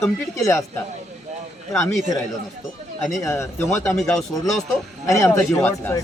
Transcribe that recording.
Complete केल्या असता तर आम्ही इथे राहिलो नसतो आणि तेव्हाच आम्ही गाव सोडलो असतो आणि आमचा जीव वाचला असता.